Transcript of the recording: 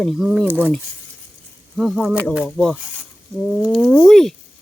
นี่มันมีบ่นี่ ฮอยมันออกบ่ อุ้ย